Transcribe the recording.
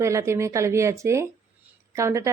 எல்லாத்தையுமே கழுவியாச்சு. கவுண்டர்.